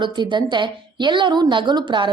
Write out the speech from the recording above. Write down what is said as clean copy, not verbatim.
ನೋಡುತ್ತಿದ್ದಂತೆ ಎಲ್ಲರೂ ನಗಲು ಪ್ರಾರಂಭಿಸಿದರು.